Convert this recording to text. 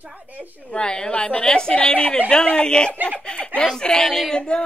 Try that shit. Right, and like, man, that shit ain't even done yet. That shit ain't even done.